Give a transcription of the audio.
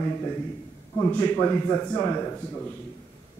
Di concettualizzazione della psicologia.